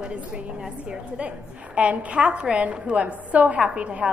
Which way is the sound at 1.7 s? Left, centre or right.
Right.